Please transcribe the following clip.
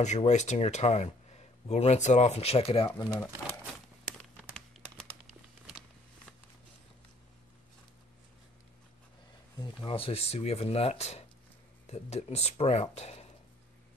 You're wasting your time. We'll rinse that off and check it out in a minute. And you can also see we have a nut that didn't sprout.